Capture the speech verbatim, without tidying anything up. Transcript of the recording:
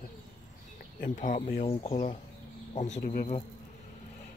Impart my own colour onto the river.